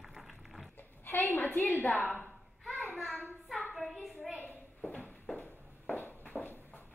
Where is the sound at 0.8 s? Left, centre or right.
Left.